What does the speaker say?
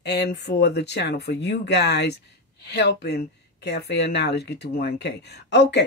And for the channel, for you guys helping Cafe of Knowledge get to 1K. Okay.